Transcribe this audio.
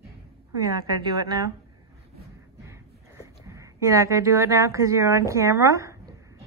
You're not gonna do it now? You're not gonna do it now because you're on camera?